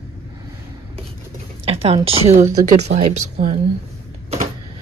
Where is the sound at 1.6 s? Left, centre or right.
Centre.